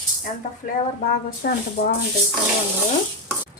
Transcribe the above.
ఎంత ఫ్లేవర్ బాగా వస్తే అంత బాగుంటుంది పునుగులు.